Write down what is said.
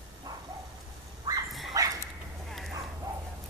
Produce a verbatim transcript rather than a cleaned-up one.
(no speech)